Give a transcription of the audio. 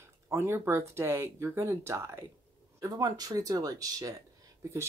On your birthday, you're gonna die. Everyone treats her like shit because